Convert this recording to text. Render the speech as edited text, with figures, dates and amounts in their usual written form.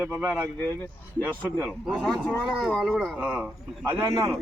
బాబాయ్ నాకు చేయండి చేస్తుంది నేను. అదే అన్నాను.